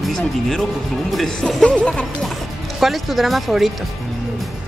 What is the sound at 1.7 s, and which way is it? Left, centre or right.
Speech, left.